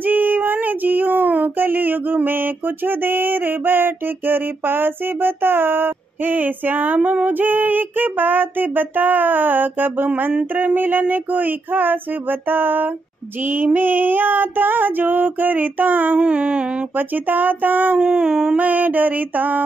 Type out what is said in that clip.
जीवन जियूं कलयुग में कुछ देर बैठ कर पास बता। हे श्याम मुझे एक बात बता, कब मंत्र मिलन कोई खास बता। जी में आता जो करता हूँ, पछताता हूँ मैं डरता।